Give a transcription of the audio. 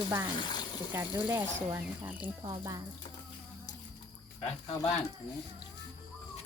บ้านในการดูแลสวนค่ะ เป็นพ่อบ้าน ไปเข้าบ้านทีนี้